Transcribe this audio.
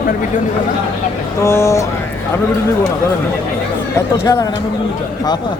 আপনার ভিডিও নিব না। তো আপনার ভিডিও নিব না, ধরেন এত খেয়াল লাগে না, আমি ভিডিও নিতে।